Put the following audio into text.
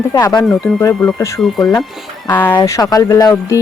থেকে আবার নতুন করে ব্লগটা শুরু করলাম। আর সকালবেলা অবধি।